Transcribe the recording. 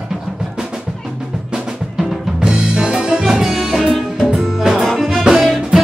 (no speech)